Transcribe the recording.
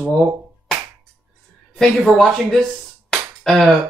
Well, thank you for watching this.